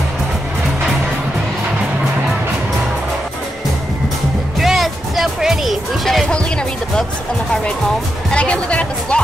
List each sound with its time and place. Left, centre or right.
4.6 s music: centre
8.3 s speech: centre